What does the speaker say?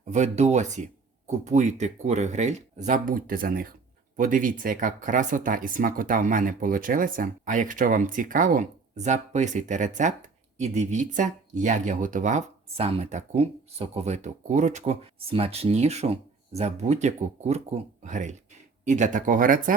Ви досі купуєте кури гриль, забудьте за них. Подивіться, яка красота і смакота в мене получилася. А якщо вам цікаво, записуйте рецепт і дивіться, як я готував саме таку соковиту курочку, смачнішу за будь-яку курку гриль. І для такого рецепту